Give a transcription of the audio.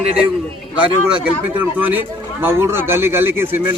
రెడ్డి గారిని కూడా గెలిపించడంతో మా ఊళ్ళో గల్లీ గల్లీకి సిమెంట్.